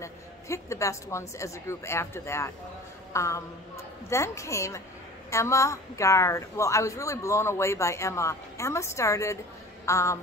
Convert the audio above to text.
Pick the best ones as a group after that. Then came Emma Gard. Well, I was really blown away by Emma. Emma started